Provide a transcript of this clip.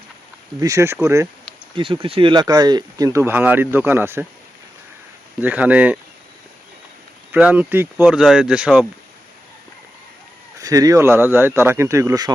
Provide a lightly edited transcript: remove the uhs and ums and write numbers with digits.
বিশেষ করে কিছু কিছু এলাকায় কিন্তু ভাঙাড়ির দোকান আছে, যেখানে প্রান্তিক পর্যায়ে যেসব ফেরিওয়ালারা যায় তারা কিন্তু এগুলো।